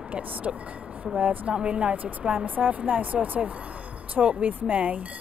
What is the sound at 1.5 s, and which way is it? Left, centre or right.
Speech, right.